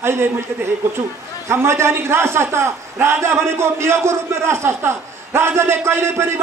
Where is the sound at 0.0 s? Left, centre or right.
Right.